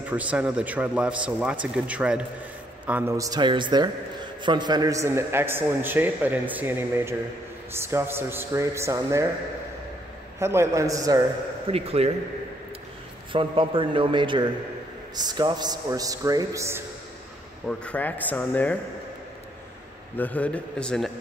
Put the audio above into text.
Percent of the tread left, so lots of good tread on those tires there. Front fender's in excellent shape. I didn't see any major scuffs or scrapes on there. Headlight lenses are pretty clear. Front bumper, no major scuffs or scrapes or cracks on there. The hood is in